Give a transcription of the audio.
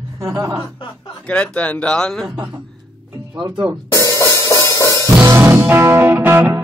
Kreten Dan. Palto.